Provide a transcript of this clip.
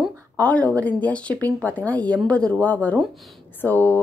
All over India shipping பார்த்திங்கன்னா 80 ரூபா வரும். ஸோ.